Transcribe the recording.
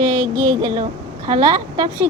এগিয়ে গেল। খালা, তাপসী।